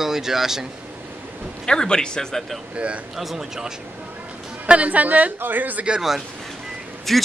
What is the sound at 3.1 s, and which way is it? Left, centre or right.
Speech, centre.